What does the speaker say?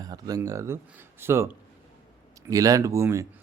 అర్థం కాదు. సో ఇలాంటి భూమి.